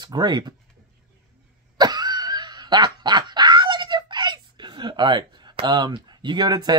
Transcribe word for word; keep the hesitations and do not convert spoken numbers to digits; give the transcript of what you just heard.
Grape. Look at your face. All right. Um, you give it a ten.